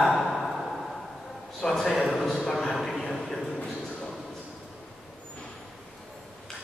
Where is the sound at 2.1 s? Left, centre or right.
Centre.